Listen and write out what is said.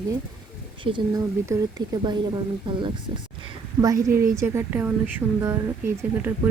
সেজন্য ভিতরের থেকে বাইরে আমার অনেক ভালো লাগছে। বাহিরের এই জায়গাটা অনেক সুন্দর। এই জায়গাটার।